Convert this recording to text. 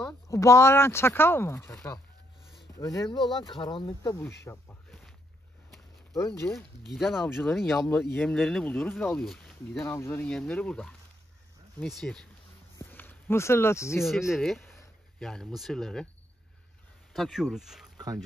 O bağıran çakal mı? Çakal. Önemli olan karanlıkta bu iş yapmak. Önce giden avcıların yemlerini buluyoruz ve alıyoruz. Giden avcıların yemleri burada. Misir. Mısırla tutuyoruz. Misirleri, yani mısırları takıyoruz kanca.